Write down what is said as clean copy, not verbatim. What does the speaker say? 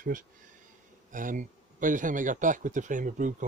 To it. By the time I got back with the frame of brood